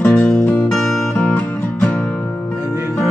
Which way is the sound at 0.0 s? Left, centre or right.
Left.